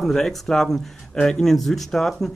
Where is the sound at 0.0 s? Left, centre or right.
Centre.